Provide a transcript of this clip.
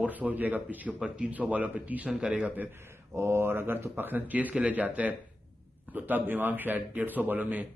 और सोच जाएगा पिच के ऊपर, 300 बॉलों पे 30 रन करेगा फिर। और अगर तो पाकिस्तान चेस के लिए जाता है तो तब इमाम शायद 150 बॉलों में।